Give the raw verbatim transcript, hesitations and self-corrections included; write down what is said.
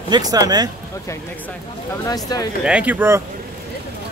Next time, eh? Okay, next time. Have a nice day. Thank you, bro.